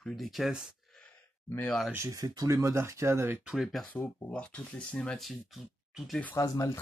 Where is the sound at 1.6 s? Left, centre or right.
Centre.